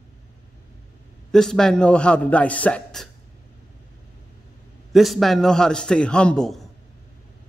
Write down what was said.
This man know how to dissect. This man know how to stay humble.